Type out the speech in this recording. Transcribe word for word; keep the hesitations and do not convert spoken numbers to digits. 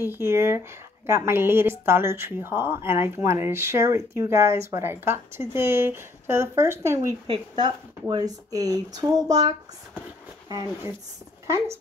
Here, I got my latest Dollar Tree haul and I wanted to share with you guys what I got today. So the first thing we picked up was a toolbox, and it's kind of